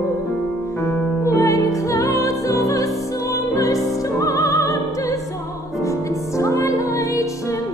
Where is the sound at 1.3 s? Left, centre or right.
Left.